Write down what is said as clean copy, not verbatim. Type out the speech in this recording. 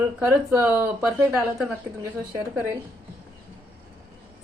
खरंच परफेक्ट आलं तर नक्की तुमच्यासोबत शेअर करेल.